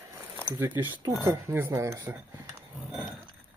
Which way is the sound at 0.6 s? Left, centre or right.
Right.